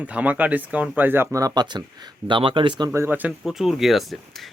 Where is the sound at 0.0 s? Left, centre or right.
Centre.